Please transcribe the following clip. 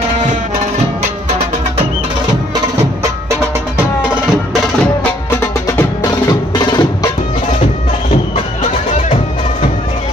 (no speech)